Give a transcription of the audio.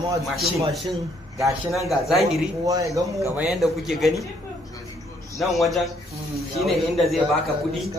Mashin. Mashin. Gashi nan ga zahiri. Kowa ya gamu. Kamar yadda kuke gani nan wajen shine inda zai baka kuɗi.